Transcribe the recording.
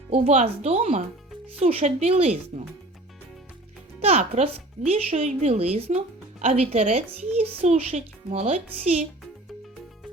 У вас дома сушать білизну? Так, розвішують білизну, а вітерець її сушить. Молодці.